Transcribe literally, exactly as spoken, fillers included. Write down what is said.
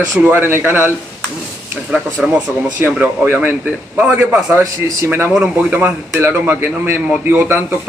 Su lugar en el canal. El frasco es hermoso, como siempre, obviamente. Vamos a ver qué pasa, a ver si, si me enamoro un poquito más del aroma, que no me motivó tanto.